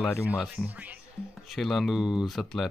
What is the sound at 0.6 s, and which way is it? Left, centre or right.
Speech, left.